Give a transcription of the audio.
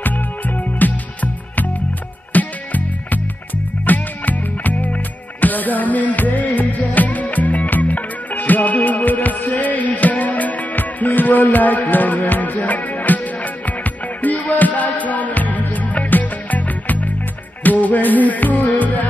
Lord, I'm in danger, trouble with a stranger. He was like Lone Ranger. He was like Lone Ranger. Oh, when he pulled